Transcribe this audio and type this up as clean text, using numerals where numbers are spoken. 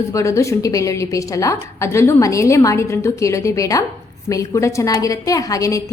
Use ಮಾಡೋದು ಶುಂಠಿ ಬೆಳ್ಳುಳ್ಳಿ ಪೇಸ್ಟ್ ಅಲ್ಲ, ಅದರಲ್ಲೂ ಮನೆಯಲ್ಲೇ ಮಾಡಿದ್ರಂತೂ ಕೇಳೋದೇ ಬೇಡ. ಸ್ಮೆಲ್ ಕೂಡ ಚೆನ್ನಾಗಿರುತ್ತೆ, ಹಾಗೆಯೇ.